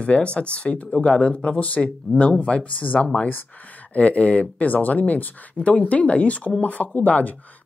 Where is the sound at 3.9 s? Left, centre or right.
Left.